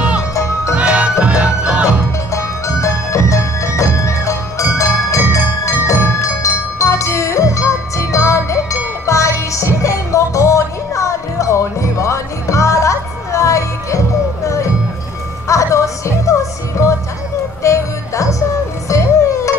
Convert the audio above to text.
18招けば石でも子になる。お庭にカラスはいけてない。あどしどしもちゃげて歌しゃんせ。